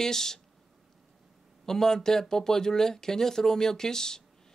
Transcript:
Kiss? 엄마한테 뽀뽀해 줄래? Can you throw me a kiss?